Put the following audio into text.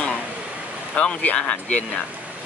แล้วบางทีอาหารเย็นเนี่ย